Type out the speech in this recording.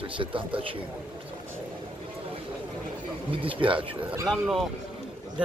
Il 75. Mi dispiace. L'anno.